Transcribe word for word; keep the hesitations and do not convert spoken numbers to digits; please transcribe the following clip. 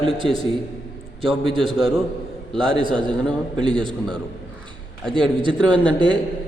Click చేసి Jeff Bezos గారు lorry సాజంగను పెళ్లి చేసుకున్నారు. అయితే ఇక్కడ విచిత్రం ఏంటంటే.